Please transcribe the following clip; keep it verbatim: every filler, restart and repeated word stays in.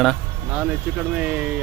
ನಾನು ಹೆಚ್ಚು ಕಡಿಮೆ.